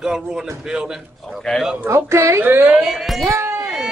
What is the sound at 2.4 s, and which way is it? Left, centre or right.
Speech, right.